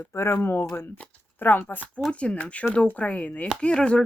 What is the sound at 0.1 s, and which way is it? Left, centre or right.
Speech, left.